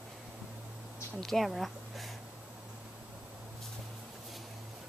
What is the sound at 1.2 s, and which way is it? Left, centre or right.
Speech, centre.